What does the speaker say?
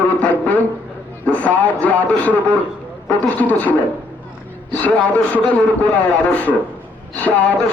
থাকবে যে স্যার যে আদর্শের উপর প্রতিষ্ঠিত ছিলেন, সে আদর্শটাই হল কোরআনের আদর্শ। সে আদর্শ।